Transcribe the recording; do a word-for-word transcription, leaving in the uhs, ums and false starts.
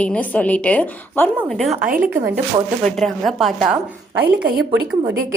அப்படின்னு சொல்லிட்டு வர்மா வந்து அயலுக்கு வந்து போட்டு விடுறாங்க. பார்த்தா அயலு கையை பிடிக்கும் போதே.